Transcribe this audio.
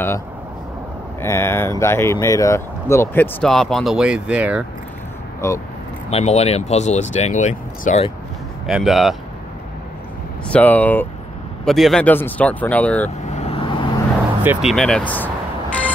And I made a little pit stop on the way there. Oh, my Millennium Puzzle is dangling. Sorry. And but the event doesn't start for another 50 minutes.